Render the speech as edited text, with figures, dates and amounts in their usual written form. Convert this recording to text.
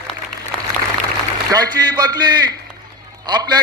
त्याची बदली आपल्या.